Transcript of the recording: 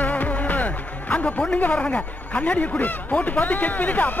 அங்க பொண்ணுங்க வர்றாங்க, கண்ணாடியை குடி போட்டு பார்த்து செக் பண்ணிட்டு.